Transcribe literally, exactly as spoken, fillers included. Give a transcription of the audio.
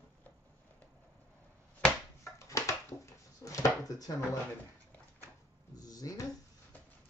So let's start with the ten eleven Zenith.